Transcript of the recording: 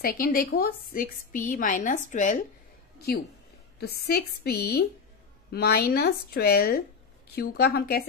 second देखो 6p minus 12q, तो 6p minus 12q का हम कैसे